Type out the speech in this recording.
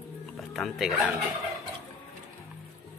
Bastante grande.